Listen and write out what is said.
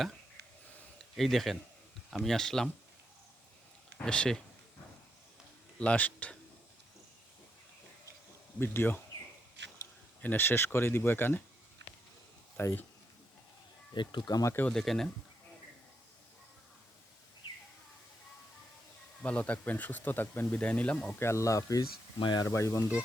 এই দেখেন, আমি আসলাম, এসে লাস্ট ভিডিও এনে শেষ করে দিব এখানে। তাই একটু আমাকেও দেখে নেন। ভালো থাকবেন, সুস্থ থাকবেন, বিদায় নিলাম। ওকে, আল্লাহ হাফিজ। মায়ার ভাই বন্ধু।